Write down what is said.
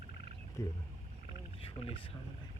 কি? Suli samani.